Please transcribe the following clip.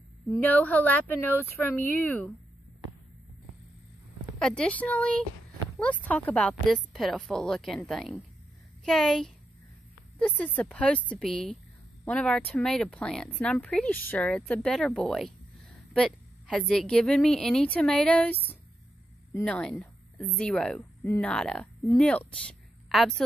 No jalapenos from you. Additionally, let's talk about this pitiful looking thing. Okay, this is supposed to be one of our tomato plants, and I'm pretty sure it's a better boy. But has it given me any tomatoes? None. Zero. Nada. Nilch. Absolutely.